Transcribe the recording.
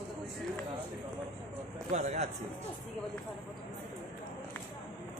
Qua ragazzi. Sì che voglio fare la foto con questi due.